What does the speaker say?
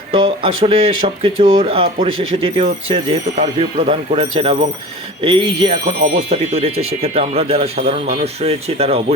তো আসলে সব কিছুর পরিশেষে যেটি হচ্ছে, যেহেতু কারফিউ প্রদান করেছেন এবং এই যে এখন অবস্থাটি তৈরি হয়েছে, সেক্ষেত্রে আমরা যারা সাধারণ মানুষ রয়েছি তারা অবশ্যই।